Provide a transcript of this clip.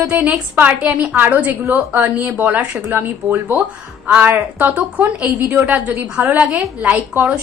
Next পার্টে আমি আরো যেগুলো নিয়ে বলার সেগুলো আমি বলবো। আর ততক্ষণ এই ভিডিওটা যদি ভালো লাগে লাইক করো।